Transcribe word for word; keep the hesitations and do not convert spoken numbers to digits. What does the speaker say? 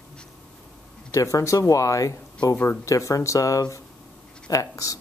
Difference of y over difference of x.